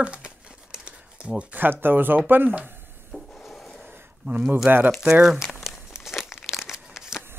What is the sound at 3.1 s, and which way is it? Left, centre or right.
Wood, centre.